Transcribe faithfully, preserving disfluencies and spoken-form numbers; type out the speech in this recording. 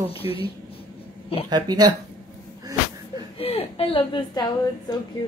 Oh, cutie. You happy now? I love this towel. It's so cute.